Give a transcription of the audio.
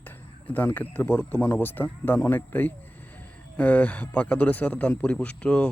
ধান ক্ষেত্রের বর্তমান অবস্থা। ধান অনেকটাই পাকা ধরেছে, অর্থাৎ ধান পরিপুষ্ট।